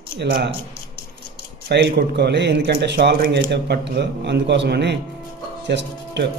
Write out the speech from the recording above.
ఇలా ఫైల్ కొట్టుకోవాలి, ఎందుకంటే షోల్డరింగ్ అయితే పట్టదు, అందుకోసమని జస్ట్.